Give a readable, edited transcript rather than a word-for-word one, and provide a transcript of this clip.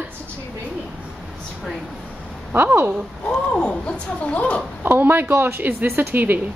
It's a TV screen. Oh. Oh, let's have a look. Oh my gosh, is this a TV?